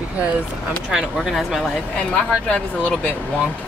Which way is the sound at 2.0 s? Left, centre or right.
Left.